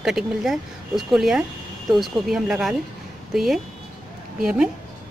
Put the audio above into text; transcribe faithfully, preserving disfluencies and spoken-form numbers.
Cutting मिल जाए उसको ले आए तो उसको भी हम लगा लें, तो ये भी हमें।